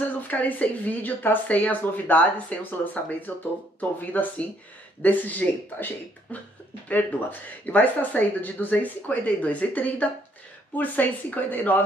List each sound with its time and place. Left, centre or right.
0.3 s speech: left